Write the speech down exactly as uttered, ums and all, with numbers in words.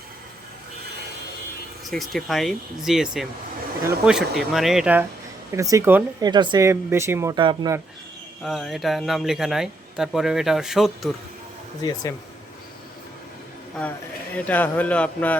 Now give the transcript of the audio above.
Sixty five GSM, এটা হলো পঁয়ষট্টি, মানে এটা এটা চিকন, এটার চেয়ে বেশি মোটা আপনার, এটা নাম লেখা নাই। তারপরে এটা সত্তর জিএসএম, এটা হলো আপনার।